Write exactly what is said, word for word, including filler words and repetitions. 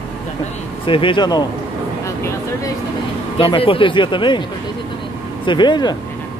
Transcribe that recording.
Exatamente. Cerveja não. Ah, tem uma cerveja também. Não, mas cortesia também? É cortesia também. Cerveja? É.